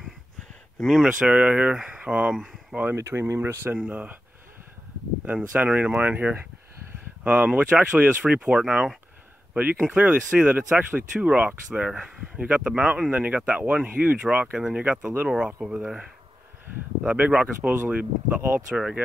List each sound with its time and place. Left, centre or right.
0.8 s speech: centre
1.2 s speech: right
3.0 s speech: right
3.7 s speech: right
5.2 s speech: right
9.5 s speech: right
15.2 s speech: centre
17.0 s speech: centre
18.8 s speech: centre